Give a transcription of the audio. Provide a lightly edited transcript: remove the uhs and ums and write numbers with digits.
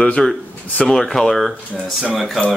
Those are similar color. Similar color.